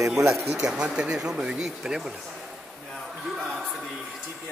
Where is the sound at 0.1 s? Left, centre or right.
Centre.